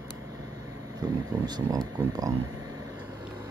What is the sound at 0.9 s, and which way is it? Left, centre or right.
Speech, right.